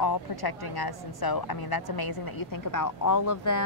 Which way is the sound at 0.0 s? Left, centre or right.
Left.